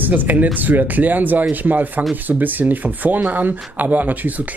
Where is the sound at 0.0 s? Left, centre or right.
Right.